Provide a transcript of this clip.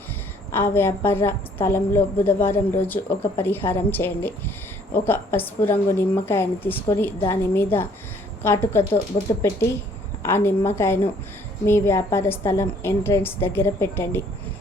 ఆ వ్యాపార స్థలంలో బుధవారం రోజు ఒక పరిహారం చేయండి. ఒక పసుపు రంగు నిమ్మకాయను తీసుకొని దాని మీద కాటుకతో బొట్టు పెట్టి ఆ నిమ్మకాయను మీ వ్యాపార స్థలం ఎంట్రన్స్ దగ్గర పెట్టండి.